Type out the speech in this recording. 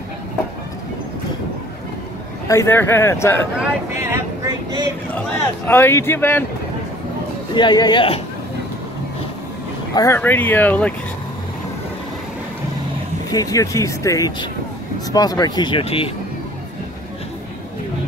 Hey there. All right, man. Have a great day. Be blessed. Oh, you too, man. Yeah. iHeartRadio, look. KGOT stage. Sponsored by KGOT.